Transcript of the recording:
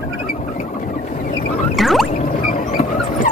(no speech)